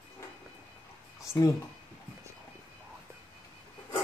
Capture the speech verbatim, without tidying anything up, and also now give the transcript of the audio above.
Sni.